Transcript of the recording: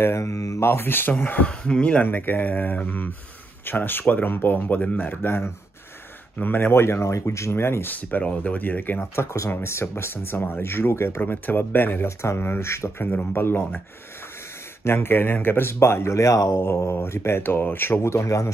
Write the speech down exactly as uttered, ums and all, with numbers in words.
Ma ho visto un Milan che um, c'ha una squadra un po', un po' de merda, eh. Non me ne vogliano i cugini milanisti, però devo dire che in attacco sono messi abbastanza male. Giroud, che prometteva bene, in realtà non è riuscito a prendere un pallone, neanche, neanche per sbaglio. Leao, ripeto, ce l'ho avuto anche l'anno.